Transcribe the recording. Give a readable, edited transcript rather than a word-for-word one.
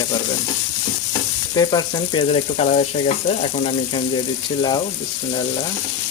পারবেন। দেখতেই পারছেন পেঁয়াজের একটু কালার এসে গেছে। এখন আমি এখানে দিয়ে দিচ্ছি লাউ। বিসমিল্লাহ।